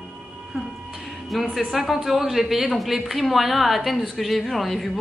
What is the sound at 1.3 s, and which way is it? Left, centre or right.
A woman's voice, centre.